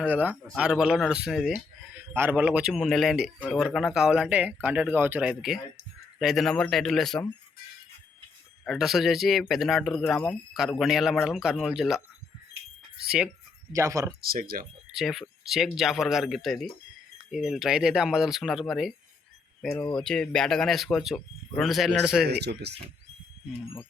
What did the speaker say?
కదా, 6 బల్లో నడుస్తుంది ఇది. 6 బళ్ళకు వచ్చి 3 నెలలు అయింది. ఎవరికైనా కావాలంటే కాంటాక్ట్ కావచ్చు రైతుకి. రైతు నెంబర్ టైటిల్ ఇస్తాం. అడ్రస్ వచ్చేసి పెద్దనాటూరు గ్రామం, గొనియాల మండలం, కర్నూలు జిల్లా. షేక్ జాఫర్. షేక్ జాఫర్. షేక్ జాఫర్ గారి గిత్త ఇది. ఇది రైతు అయితే అమ్మదలుచుకున్నారు. మరి మీరు వచ్చి బేటగానే వేసుకోవచ్చు. రెండు సైడ్లు నడుస్తుంది ఇది. చూపిస్తాను. ఓకే.